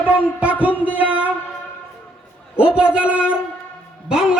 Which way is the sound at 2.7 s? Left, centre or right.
Centre.